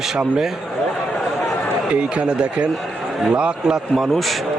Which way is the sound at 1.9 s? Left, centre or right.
Right.